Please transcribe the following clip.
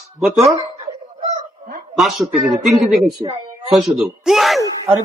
কত? 62 KG, 3 KG খাইছে, 600 দাও। আরে।